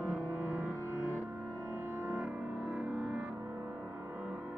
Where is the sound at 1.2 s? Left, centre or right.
Right.